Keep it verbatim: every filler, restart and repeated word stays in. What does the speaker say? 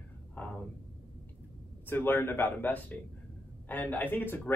um, to learn about investing. And I think it's a great